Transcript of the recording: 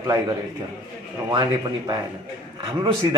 Apply गरेको थियो र उहाँले पनि पाएन। हाम्रो सिद्धान्त।